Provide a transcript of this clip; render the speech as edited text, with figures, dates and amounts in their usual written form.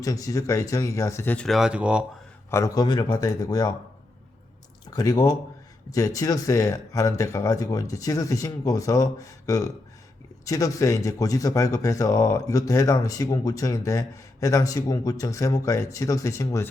지적과에 정의계약서 제출해가지고 바로 검인을 받아야 되고요. 그리고 이제 취득세 하는 데 가가지고 이제 취득세 신고서 그 취득세 이제 고지서 발급해서 이것도 해당 시군구청인데 해당 시군구청 세무과에 취득세 신고서.